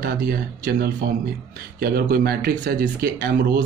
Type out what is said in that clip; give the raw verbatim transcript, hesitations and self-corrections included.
बता दिया है जनरल फॉर्म में कि अगर कोई मैट्रिक्स है जिसके एम रोज।